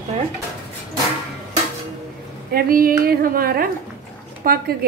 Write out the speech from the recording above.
है। अभी ये हमारा पक गया।